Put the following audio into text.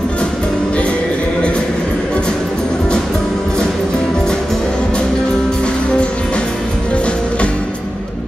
In here.